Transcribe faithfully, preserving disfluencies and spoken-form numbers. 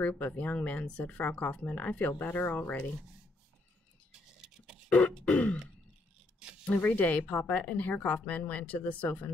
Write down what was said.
Group of young men, said Frau Kaufmann. I feel better already. Every day, Papa and Herr Kaufmann went to the Sofen.